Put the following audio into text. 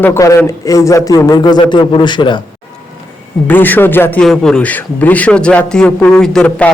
করেন এই জাতীয় মৃগ জাতীয় পুরুষেরা। বৃষ জাতীয় পুরুষ। বৃষ জাতীয় পুরুষদের পা।